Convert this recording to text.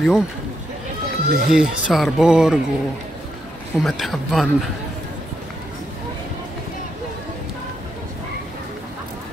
اليوم اللي هي ساربورغ ومتحف فان.